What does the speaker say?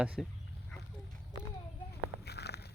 আছে।